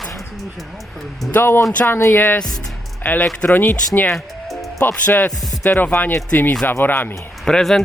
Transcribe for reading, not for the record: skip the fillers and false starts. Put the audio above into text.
Dołączany jest elektronicznie poprzez sterowanie tymi zaworami.